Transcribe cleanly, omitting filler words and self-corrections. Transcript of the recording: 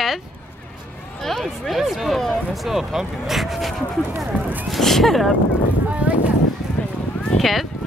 Kev? That was really cool. That's still a pumpkin though. Shut up. I like that. Kev?